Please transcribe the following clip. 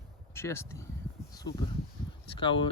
Чистий, супер. Цікаво.